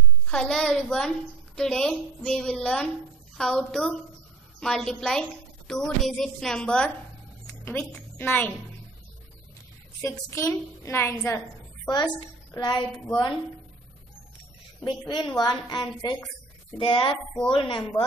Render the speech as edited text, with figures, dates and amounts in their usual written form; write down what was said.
Hello everyone, today we will learn how to multiply two digit number with 9. 16 nines are. First write 1. Between 1 and 6 there are 4 numbers.